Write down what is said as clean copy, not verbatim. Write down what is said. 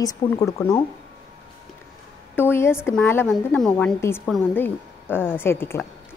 Teaspoon கொடுக்கணும். 2 இயர்ஸ்க்கு மேலே வந்து நம்ம 1 டீஸ்பூன் வந்து சேர்த்திக்கலாம்.